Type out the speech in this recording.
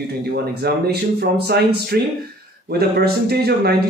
21 examination from science stream with a percentage of 90.